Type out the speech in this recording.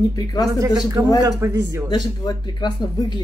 Они прекрасно даже Ну, кому бывают, как повезет. Даже бывает прекрасно выглядят.